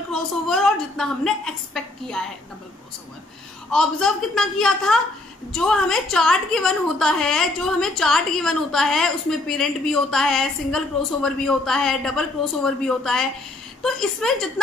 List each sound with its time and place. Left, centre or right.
0.1 s a woman's voice: centre
3.7 s a woman's voice: centre